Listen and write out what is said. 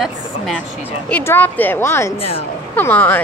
That's smashing it. You dropped it once. No. Come on.